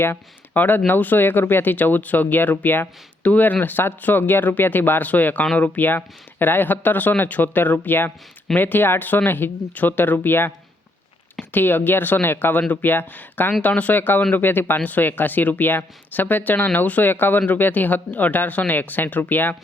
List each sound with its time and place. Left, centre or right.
0.5 s speech: left
11.5 s speech: left